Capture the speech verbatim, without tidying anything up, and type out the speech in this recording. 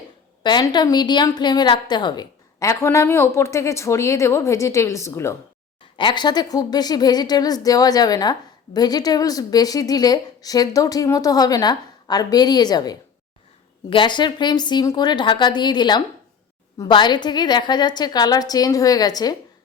প্যানটা মিডিয়াম ফ্লেমে রাখতে হবে। এখন আমি ওপর থেকে ছড়িয়ে দেবো ভেজিটেবলসগুলো। একসাথে খুব বেশি ভেজিটেবলস দেওয়া যাবে না, ভেজিটেবলস বেশি দিলে সেদ্ধও ঠিকমতো হবে না আর বেরিয়ে যাবে। গ্যাসের ফ্লেম সিম করে ঢাকা দিয়ে দিলাম। বাইরে থেকেই দেখা যাচ্ছে কালার চেঞ্জ হয়ে গেছে।